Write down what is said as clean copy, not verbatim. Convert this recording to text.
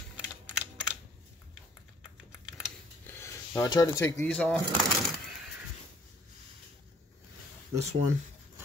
Now I tried to take these off. This one.